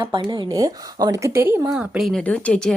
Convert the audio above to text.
பண்ணுன்னு அவனுக்கு தெரியுமா அப்படின்னதும் ஜெஜே.